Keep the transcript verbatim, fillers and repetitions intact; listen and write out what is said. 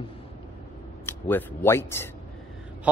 With white.